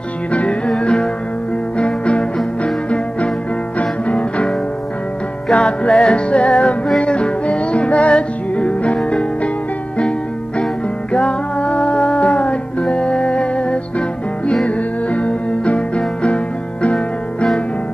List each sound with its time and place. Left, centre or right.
0.3 s music: left
5.5 s music: centre
10.6 s music: centre